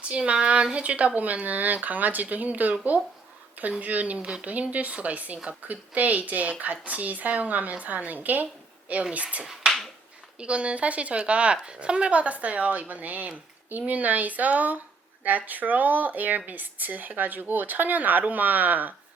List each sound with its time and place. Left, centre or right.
0.0 s speech: centre
9.4 s finger snapping: centre
10.4 s speech: centre